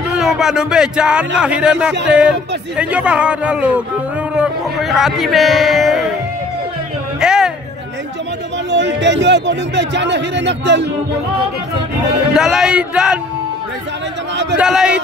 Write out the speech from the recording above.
Bano mbecan na xire naxtel e njoba xatalo koy xatime e. Dalay daan dalay.